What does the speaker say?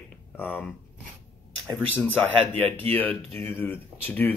Ever since I had the idea to do